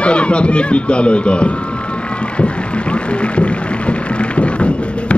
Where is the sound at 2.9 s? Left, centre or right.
Left.